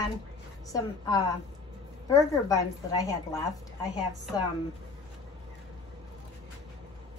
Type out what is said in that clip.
Some burger buns that I had left. I have some